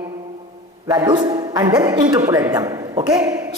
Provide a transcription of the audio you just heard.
values and then interpolate them. Okay.